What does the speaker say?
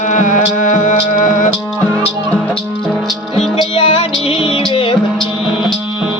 ಲಿಂಗಯ್ಯ ನೀವೇ ಬನ್ನಿ.